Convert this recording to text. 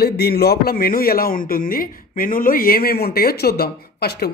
దీని లోపల మెనూ ఎలా ఉంటుంది, మెనూలో ఏమేమి ఉంటాయో చూద్దాం. ఫస్ట్.